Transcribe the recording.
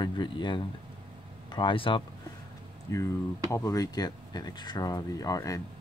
yen price up, you probably get an extra VRN.